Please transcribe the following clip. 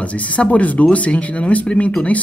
Esses sabores doces a gente ainda não experimentou na